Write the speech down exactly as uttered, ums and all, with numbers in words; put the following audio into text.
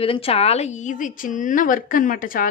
విధంగా చాలా ఈజీ చిన్న వర్క్ అనమాట. చాలా.